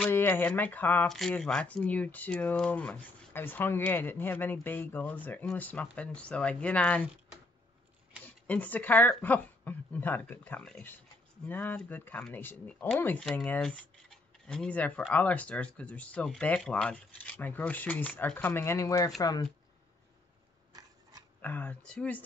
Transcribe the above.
I had my coffee. I was watching YouTube. I was hungry. I didn't have any bagels or English muffins, so I get on Instacart. Oh, not a good combination. Not a good combination. The only thing is, and these are for all our stores because they're so backlogged, my groceries are coming anywhere from Tuesday.